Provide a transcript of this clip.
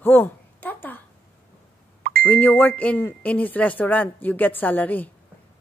Who? Tata. When you work in his restaurant, you get salary.